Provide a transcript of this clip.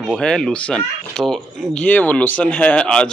वो है लूसन। तो ये वो लूसन है। आज।